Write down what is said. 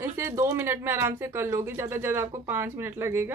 इसे 2 मिनट में आराम से कर लोगे, ज़्यादा से ज़्यादा आपको 5 मिनट लगेगा।